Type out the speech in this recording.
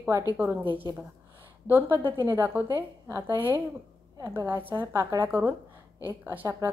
वाटी करून घ्यायची. बघा, दोन पद्धतीने दाखवते. आता हे बघा, अशा पाकळ्या करून एक अशा.